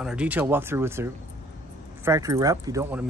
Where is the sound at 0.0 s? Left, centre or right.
Centre.